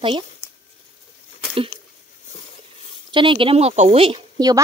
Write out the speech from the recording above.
Thấy á. Cho nên cái này mua củ ấy, nhiều bác.